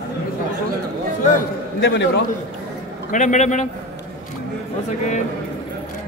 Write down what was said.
ಹಿಂದೆ ಬನ್ನಿ bro. Madam madam madam, one second.